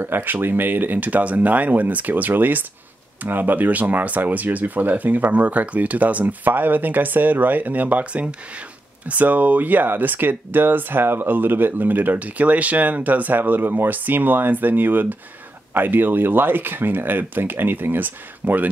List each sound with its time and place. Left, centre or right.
0.0 s speech: right